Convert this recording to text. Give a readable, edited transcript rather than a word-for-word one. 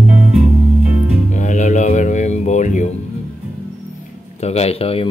Lower mo yung volume. Ito guys, so yung